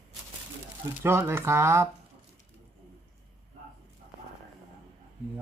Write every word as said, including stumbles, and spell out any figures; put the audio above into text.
สุดยอดเลยครับ